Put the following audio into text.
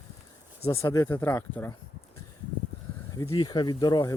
Засадити трактора. Від'їхав від дороги.